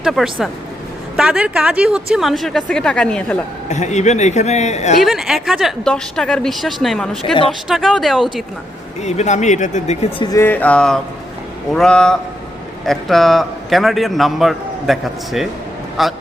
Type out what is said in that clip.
একটা পার্সন, তাদের কাজই হচ্ছে মানুষের কাছ থেকে টাকা নিয়ে ফেলা। হ্যাঁ, ইভেন এখানে ইভেন 1010 টাকার বিশ্বাস নাই মানুষকে, 10 টাকাও দেওয়া উচিত না। ইভেন আমি এটাতে দেখেছি যে ওরা একটা ক্যানাডিয়ান নাম্বার দেখাচ্ছে।